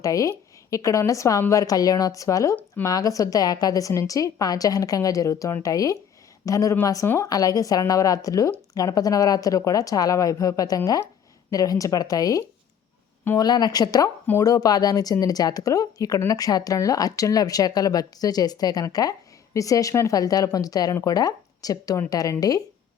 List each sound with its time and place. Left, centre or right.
0.0 s speech: left
13.3 s speech: left